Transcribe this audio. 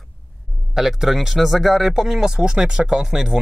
Elektroniczne zegary, pomimo słusznej przekątnej